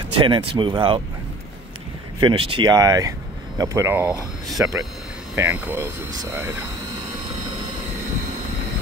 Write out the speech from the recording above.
Tenants move out, finish TI, they'll put all separate fan coils inside.